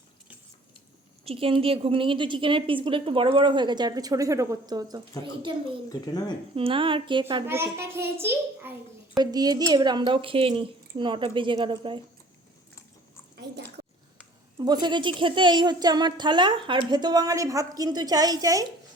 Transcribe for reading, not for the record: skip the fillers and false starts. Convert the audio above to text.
Chicken দিয়ে ঘুগনি, কিন্তু চিকেনের পিসগুলো একটু বড় বড় হয়ে গেছে, আর একটু ছোটো ছোটো করতে হতো। এইটা মেন। কেটে নেবে? না, আর কে কাটবে? আর একটা খেয়েছি আর এগুলো। এবার দিয়ে দিই, এবার আমরাও খেয়ে নিই, 9টা বেজে গেল প্রায়। এই দেখো। বসে গেছি খেতে, এই হচ্ছে আমার থালা। আর ভেতো বাঙালি ভাত কিন্তু চাই চাই।